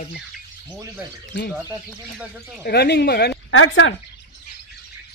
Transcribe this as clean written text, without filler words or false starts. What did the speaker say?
હું ઓલી બાજુ તો અત્યાર સુધી ઓલી બાજુ જતો રહો. રનિંગમાં, એક્શન.